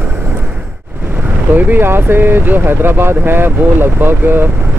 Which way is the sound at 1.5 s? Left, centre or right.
Right.